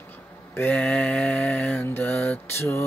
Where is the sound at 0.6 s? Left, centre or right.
Left.